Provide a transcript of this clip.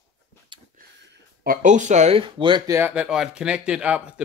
I also worked out that I'd connected up the